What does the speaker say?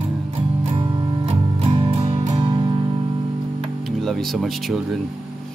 We love you so much, children.